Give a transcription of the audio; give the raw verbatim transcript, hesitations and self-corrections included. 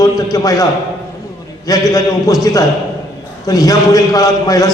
दोन टक्के महिला या ठिकाणी उपस्थित आहेत, तर ह्या पुढील काळात महिला.